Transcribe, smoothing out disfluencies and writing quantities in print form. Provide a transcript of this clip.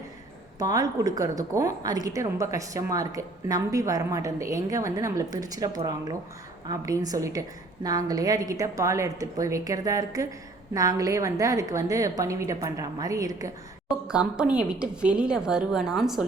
பால் கொடுக்கறதுக்கும் அதுக்கிட்ட ரொம்ப கஷ்டமாக இருக்குது. நம்பி வரமாட்டேங்குது. எங்கே வந்து நம்மளை பிரிச்சிட போகிறாங்களோ அப்படின்னு சொல்லிட்டு நாங்களே அதுக்கிட்ட பால் எடுத்துகிட்டு போய் வைக்கிறதா இருக்குது. நாங்களே வந்து அதுக்கு வந்து பணிவிடை பண்ணுற மாதிரி இருக்குது. கம்பெனியை விட்டு வெளியில் வருவேனான்னு சொல்லி.